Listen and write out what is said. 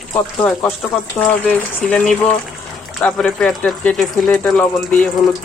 করতে হয়, কষ্ট করতে হবে। ছিলে নিব, তারপরে পেট টেট কেটে ফেলে এটা লবণ দিয়ে হলুদ।